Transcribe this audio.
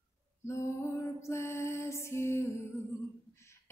Lord bless you.